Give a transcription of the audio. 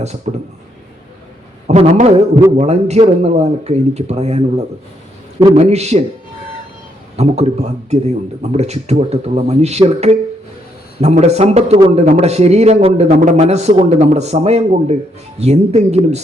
പ്രയാസപ്പെടുന്നത്. അപ്പോൾ നമ്മൾ ഒരു വളണ്ടിയർ എന്നുള്ള നിലക്ക് എനിക്ക് പറയാനുള്ളത്, ഒരു മനുഷ്യൻ നമുക്കൊരു ബാധ്യതയുണ്ട്. നമ്മുടെ ചുറ്റുവട്ടത്തുള്ള മനുഷ്യർക്ക് നമ്മുടെ സമ്പത്ത് കൊണ്ട്, നമ്മുടെ ശരീരം കൊണ്ട്, നമ്മുടെ മനസ്സുകൊണ്ട്, നമ്മുടെ സമയം കൊണ്ട് എന്തെങ്കിലും.